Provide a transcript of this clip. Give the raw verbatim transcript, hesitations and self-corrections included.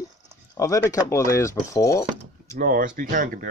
I've had a couple of theirs before. Nice, but you can't compare.